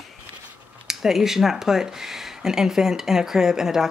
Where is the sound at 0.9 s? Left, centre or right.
Centre.